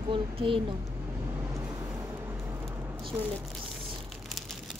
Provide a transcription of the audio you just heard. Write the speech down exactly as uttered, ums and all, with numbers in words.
Volcano. Tulips.